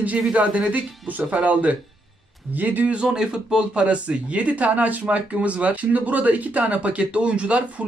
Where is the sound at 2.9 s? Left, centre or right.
Centre.